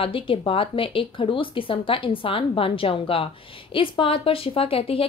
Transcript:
शादी के बाद मैं एक खड़ूस किस्म का इंसान बन जाऊंगा। इस बात पर शिफा कहती है।